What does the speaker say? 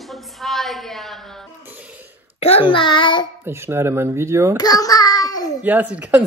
Total gerne. Guck mal. Ich schneide mein Video. Guck mal. Ja, es sieht ganz